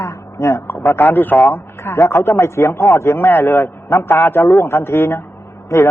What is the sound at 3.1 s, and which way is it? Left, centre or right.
A man's voice, left.